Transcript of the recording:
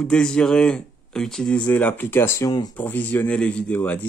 Vous désirez utiliser l'application pour visionner les vidéos à